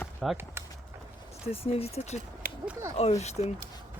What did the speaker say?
Tak? Czy to jest Nidzica, czy Olsztyn?